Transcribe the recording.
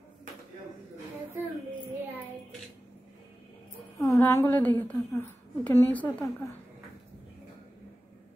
আমার আঙ্গুলের দিকে তাকা, একটু নিচে তাকা।